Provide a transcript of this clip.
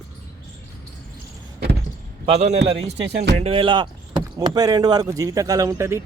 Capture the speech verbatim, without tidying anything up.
పదో నెల రిజిస్ట్రేషన్, రెండు వేల ముప్పై రెండు వరకు జీవితకాలం ఉంటుంది.